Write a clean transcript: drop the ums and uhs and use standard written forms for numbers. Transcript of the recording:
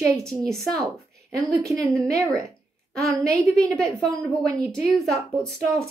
Yourself and looking in the mirror and maybe being a bit vulnerable when you do that, but starting